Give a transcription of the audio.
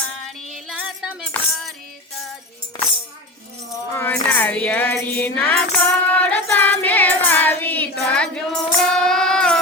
પાણીલા તમે ભરી તો જુઓ. નારિયેળીના છોડ તમે વાવી તો જુઓ.